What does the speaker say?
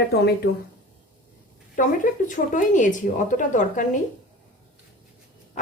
Tomato একটু ছোটোই নিয়েছি, অতটা দরকার নেই।